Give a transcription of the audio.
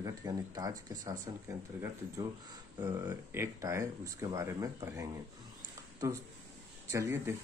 यानी ताज के शासन के अंतर्गत जो एक्ट आए उसके बारे में पढ़ेंगे। तो चलिए।